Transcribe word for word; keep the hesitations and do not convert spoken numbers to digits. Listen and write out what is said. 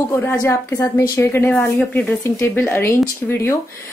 और आज आपके साथ मैं शेयर करने वाली हूँ अपनी dressing table arrange की वीडियो।